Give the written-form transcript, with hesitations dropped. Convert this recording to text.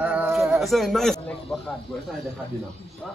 Instant nice. Lekk ba xaat. Booy instant de xaat dina.